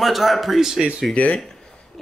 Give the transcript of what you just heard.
Much. I appreciate you, gang.